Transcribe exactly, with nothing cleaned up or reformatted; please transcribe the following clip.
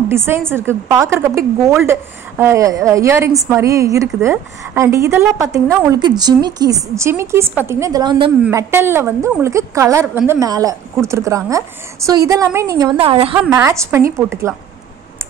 Designs இருக்குது. பார்க்குறக்கு அப்படியே கோல்டு இயரிங்ஸ் மாதிரியே இருக்குது. அண்ட் இதெல்லாம் பார்த்தீங்கன்னா உங்களுக்கு ஜிமிக்கீஸ். ஜிமிக்கீஸ் பார்த்தீங்கன்னா இதெல்லாம் வந்து மெட்டலில் வந்து உங்களுக்கு கலர் வந்து மேலே கொடுத்துருக்குறாங்க. ஸோ இதெல்லாமே நீங்கள் வந்து அழகாக மேட்ச் பண்ணி போட்டுக்கலாம்.